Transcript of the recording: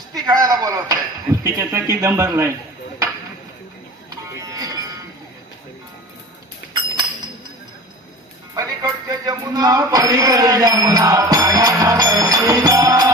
कुस्ती खेळायला बोलवतोय. कुस्ती खेळता की दम भरलाय. अलीकडचे जमुना पलीकडे जमुना. पाण्याला.